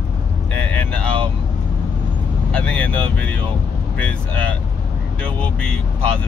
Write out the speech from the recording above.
And I think in another video, because there will be positive.